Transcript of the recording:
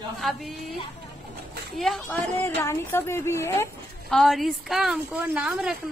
अभी ये हमारे रानी का बेबी है और इसका हमको नाम रखना।